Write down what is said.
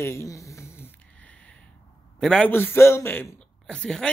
And I was filming. I said, hi.